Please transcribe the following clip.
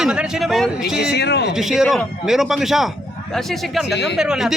Sino ba yun? Oh, si Zero. Zero. Meron pang isa. Si Ganggang, number 1 natin. Hindi.